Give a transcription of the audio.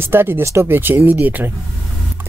Start the stopwatch immediately.